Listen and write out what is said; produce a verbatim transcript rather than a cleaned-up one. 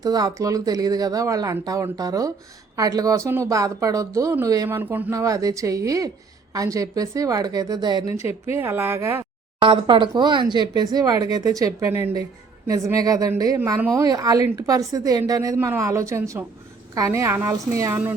అవతల తెలియదు కదా, వాళ్ళు అంటూ ఉంటారు. వాటి కోసం నువ్వు బాధపడొద్దు, నువ్వేమనుకుంటున్నావో అదే చెయ్యి అని చెప్పేసి వాడికైతే ధైర్యం చెప్పి అలాగా బాధపడకు అని చెప్పేసి వాడికైతే చెప్పానండి. నిజమే కదండి, మనము వాళ్ళ ఇంటి పరిస్థితి ఏంటనేది మనం ఆలోచించం, కానీ అనాల్సిన ఏమన్నా.